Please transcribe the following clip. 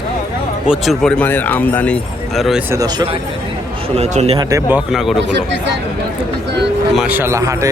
প্রচুর পরিমাণের আমদানি রয়েছে দর্শক সোনাইচন্ডী হাটে বকনা গরুগুলো মাশাআল্লাহ। হাটে।